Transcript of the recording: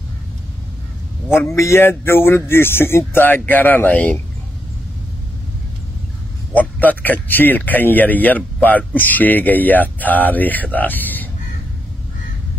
War miyaan dowladdiisu intaa garanayn? War dadka jiilkan yaryar baan u sheegayaa taariikhdaas.